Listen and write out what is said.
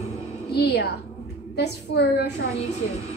Yeah. Best Flurry Rusher on YouTube.